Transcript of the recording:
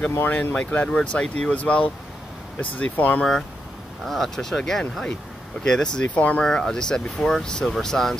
Good morning. Michael Edwards, hi to you as well. This is the former, Trisha again, hi. Okay, this is the former, as I said before, Silversands